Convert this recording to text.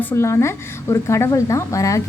ஃபுல்லான ஒரு கடவுள் தான் வராகி.